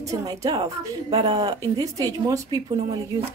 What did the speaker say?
My dough, but in this stage most people normally use.